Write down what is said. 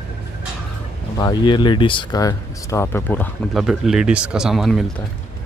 भाई ये लेडीज़ का स्टाफ है पूरा, मतलब लेडीज़ का सामान मिलता है।